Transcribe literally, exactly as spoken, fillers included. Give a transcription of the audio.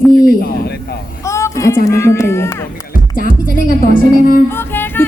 ที่ อาจารย์นักดนตรี จ๋าพี่จะเล่นกันต่อใช่ไหมคะ โอเคค่ะ